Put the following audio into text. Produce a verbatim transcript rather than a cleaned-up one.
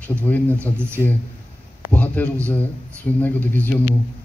Przedwojenne tradycje bohaterów ze słynnego dywizjonu.